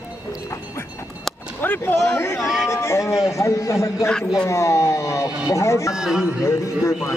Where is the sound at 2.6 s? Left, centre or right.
Left.